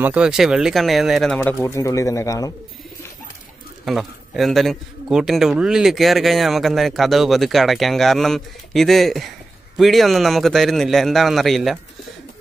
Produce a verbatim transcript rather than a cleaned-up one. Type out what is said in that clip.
നമുക്ക് പക്ഷേ വെള്ളിക്കണ്ണ് ഏത് നേരം നമ്മുടെ കൂട്ടിന്റെ ഉള്ളിൽ തന്നെ കാണും. കണ്ടോ, ഇതെന്തായാലും കൂട്ടിന്റെ ഉള്ളിൽ കയറി കഴിഞ്ഞാൽ നമുക്കെന്തായാലും കതവ് പതുക്കെ അടയ്ക്കാം. കാരണം ഇത് പിടിയൊന്നും നമുക്ക് തരുന്നില്ല, എന്താണെന്നറിയില്ല.